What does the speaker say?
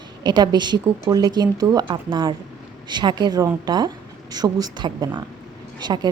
এটা বেশি কুক করলে কিন্তু আপনার শাকের রঙটা সবুজ থাকবে না, শাকের।